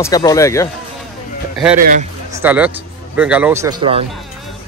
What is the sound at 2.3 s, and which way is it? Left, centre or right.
A man's voice, centre.